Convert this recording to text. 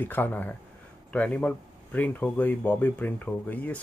दिखाना है। तो एनिमल प्रिंट हो गई, बॉबी प्रिंट हो गई, ये।